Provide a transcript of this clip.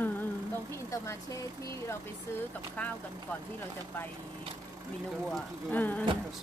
ตรงที่อินเตอร์มาเช่ที่เราไปซื้อกับข้าวกันก่อนที่เราจะไป มินวัว อ่า